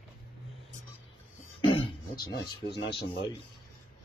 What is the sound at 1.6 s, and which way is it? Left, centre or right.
Throat clearing, centre.